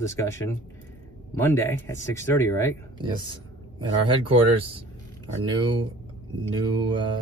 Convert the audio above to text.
Discussion Monday at 6:30, right? Yes, at our headquarters, our new.